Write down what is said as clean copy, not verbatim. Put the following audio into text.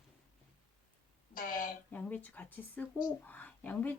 네. 양배추 같이 쓰고 양배추.